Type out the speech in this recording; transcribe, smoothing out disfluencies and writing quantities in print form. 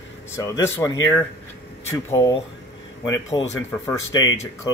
So this one here, 2-pole, when it pulls in for first stage, it